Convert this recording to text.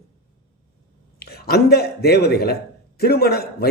அந்த தேவதைகளை திருமண